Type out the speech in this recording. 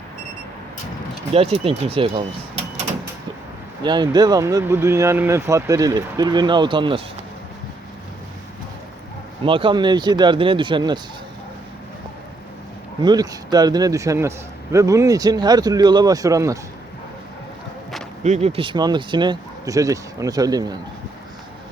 Gerçekten kimseye kalmaz. Yani devamlı bu dünyanın menfaatleriyle birbirini avutanlar, makam mevki derdine düşenler, mülk derdine düşenler ve bunun için her türlü yola başvuranlar büyük bir pişmanlık içine düşecek. Onu söyleyeyim yani.